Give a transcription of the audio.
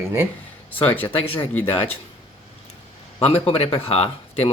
Słuchajcie, także jak widać, mamy pomiar pH w tym.